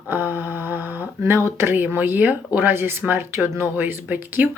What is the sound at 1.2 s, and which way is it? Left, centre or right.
Speech, right.